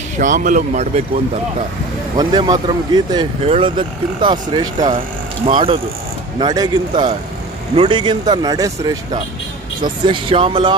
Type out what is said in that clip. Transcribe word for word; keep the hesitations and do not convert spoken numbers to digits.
ಶ್ಯಾಮಲ ಮಾಡಬೇಕು ಅಂತ ಅರ್ಥ. ಒಂದೇ ಮಾತ್ರ ಗೀತೆ ಹೇಳೋದಕ್ಕಿಂತ ಶ್ರೇಷ್ಠ ಮಾಡೋದು, ನಡೆಗಿಂತ ನುಡಿಗಿಂತ ನಡೆ ಶ್ರೇಷ್ಠ. ಸಸ್ಯಶ್ಯಾಮಲ.